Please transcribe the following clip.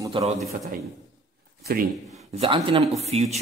مترادفتين. 3. The antonym of future.